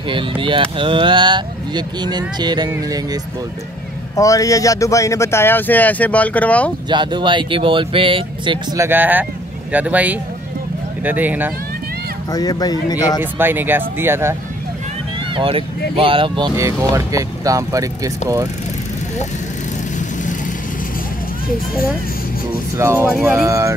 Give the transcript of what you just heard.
खेल दिया है, यकीनन 6 रन मिलेंगे इस बॉल पे। और ये जादू भाई ने बताया उसे ऐसे बॉल करवाओ। जादू भाई की बॉल पे 6 लगा है। जादू भाई इधर देखना। और ये भाई ने ये इस भाई ने गैस दिया था। और 12 बॉल एक ओवर के काम पर 21 स्कोर। दूसरा ओवर।